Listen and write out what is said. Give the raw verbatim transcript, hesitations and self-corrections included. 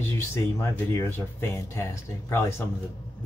As you see, my videos are fantastic. Probably some of the